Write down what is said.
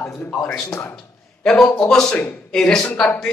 আবেদনে পাওয়া ration card. এবং অবশ্যই এই রেশন কার্ডটি।